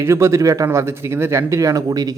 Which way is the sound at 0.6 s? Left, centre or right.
Right.